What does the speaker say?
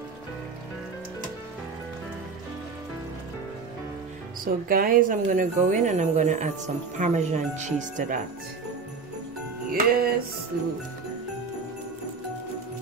So guys, I'm gonna go in and I'm gonna add some Parmesan cheese to that. Yes.